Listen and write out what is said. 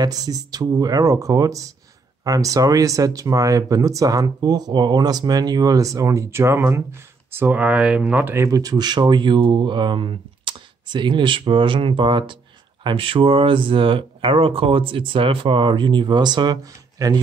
These two error codes. I'm sorry that my Benutzerhandbuch or owner's manual is only German, so I'm not able to show you the English version, but I'm sure the error codes itself are universal and